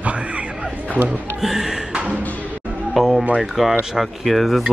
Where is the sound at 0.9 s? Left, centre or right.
Right.